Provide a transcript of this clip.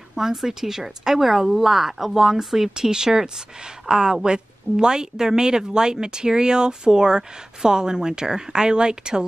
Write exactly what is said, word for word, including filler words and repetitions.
Long sleeve t-shirts. I wear a lot of long sleeve t-shirts uh, with light, they're made of light material for fall and winter. I like to